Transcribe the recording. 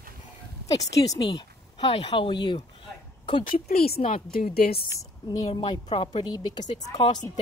Excuse me. Hi, how are you? Could you please not do this near my property because it's caused